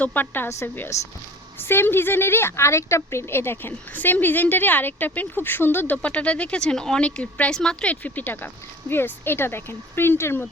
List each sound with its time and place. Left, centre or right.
0.0 s a woman's voice: left
1.5 s a woman's voice: left
6.0 s a woman's voice: centre; by 10.4 s left